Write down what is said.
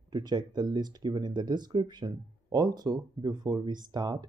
to check the list given in the description. Also, before we start,